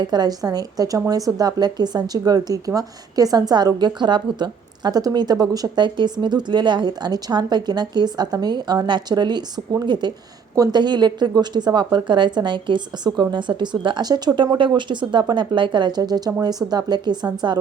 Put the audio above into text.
करायचा नाही, त्याच्यामुळे सुद्धा आपल्या केसांची गळती किंवा केसांचं आरोग्य खराब होतं. आता तुम्ही इथं बघू शकताय केस मी धुतलेले आहेत आणि छानपैकी ना केस आता मी नॅचरली सुकवून घेते. कोणत्याही इलेक्ट्रिक गोष्टीचा वापर करायचा नाही केस सुकवण्यासाठी सुद्धा. अशा छोट्या मोठ्या गोष्टीसुद्धा आपण अप्लाय करायच्या, ज्याच्यामुळे सुद्धा आपल्या केसांचं आरोग्य.